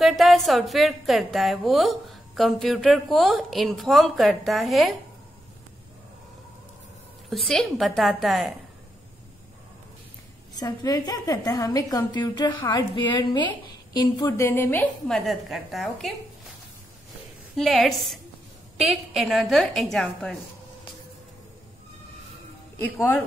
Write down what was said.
करता है? सॉफ्टवेयर करता है। वो कंप्यूटर को इन्फॉर्म करता है, उसे बताता है। सॉफ्टवेयर क्या करता है? हमें कंप्यूटर हार्डवेयर में इनपुट देने में मदद करता है। Okay, let's take another example. एक और।